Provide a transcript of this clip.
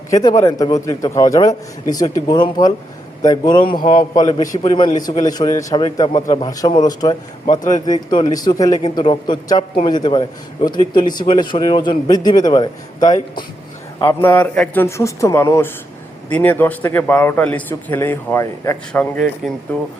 খেতে পারেন, তবে অতিরিক্ত খাওয়া যাবে না। লিচু একটি গরম ফল, তাই গরম হওয়ার ফলে বেশি পরিমাণ লিচু খেলে শরীরের স্বাভাবিক তাপমাত্রা ভারসাম্য নষ্ট হয়। মাত্রাতিরিক্ত লিচু খেলে কিন্তু রক্তচাপ কমে যেতে পারে। অতিরিক্ত লিচু খেলে শরীরের ওজন বৃদ্ধি পেতে পারে। তাই আপনার একজন সুস্থ মানুষ দিনে 10 থেকে 12টা লিচু খেলেই হয়, একসঙ্গে কিন্তু।